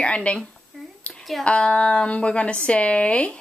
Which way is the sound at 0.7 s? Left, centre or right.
Centre.